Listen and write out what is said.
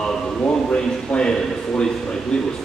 The long-range plan in the 40, I believe it was